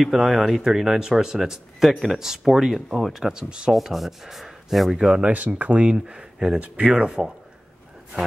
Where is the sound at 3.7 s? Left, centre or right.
Centre.